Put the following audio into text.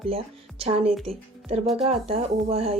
आपल्या छान येते. तर बघा आता ओवा हा.